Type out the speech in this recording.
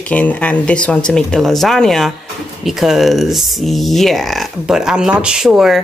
And this one to make the lasagna because yeah, but I'm not sure.